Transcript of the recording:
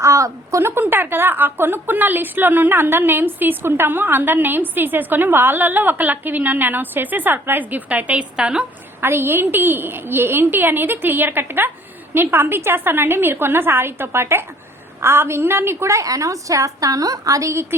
కొనుక్కుంటారు కదా, ఆ కొనుక్కున్న లిస్ట్లో నుండి అందరి నేమ్స్ తీసుకుంటాము. అందరి నేమ్స్ తీసేసుకొని వాళ్ళల్లో ఒక లక్కీ విన్నర్ని అనౌన్స్ చేసి సర్ప్రైజ్ గిఫ్ట్ అయితే ఇస్తాను. అది ఏంటి ఏంటి అనేది క్లియర్ కట్గా నేను పంపించేస్తానండి. మీరు కొన్న శారీతో పాటే ఆ విన్నర్ని కూడా అనౌన్స్ చేస్తాను. అది.